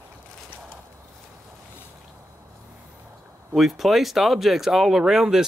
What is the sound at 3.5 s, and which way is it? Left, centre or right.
Speech, centre.